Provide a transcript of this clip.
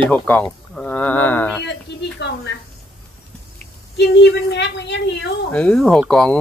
หกกล่อง กินกี่กล่องนะ กินทีเป็นแพ็คเลยเนี่ยทิว เออหกกล่อง